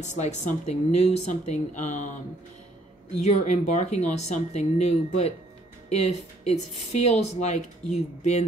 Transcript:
It's like something new, something, you're embarking on something new. But if it feels like you've been